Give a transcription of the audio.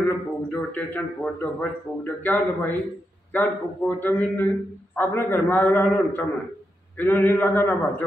फूक दो, स्टेशन फोड़ दो, बस फूक दो, क्या तो भाई, क्या फूको तुम इन अपने घर में आग ला लो तुम, इन्हें रेला का ना भाजो।